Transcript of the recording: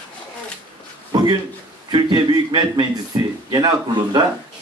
Bugün Türkiye Büyük Millet Meclisi Genel Kurulu'nda.